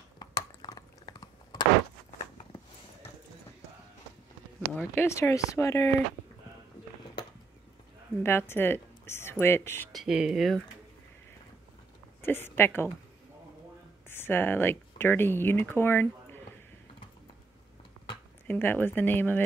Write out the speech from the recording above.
More Ghost Heart sweater. I'm about to switch to speckle. It's like Dirty Unicorn. I think that was the name of it.